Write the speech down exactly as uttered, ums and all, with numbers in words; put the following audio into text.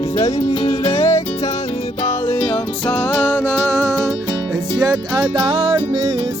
Güzelim yürekten bağlıyam sana. Eziyet eder mi?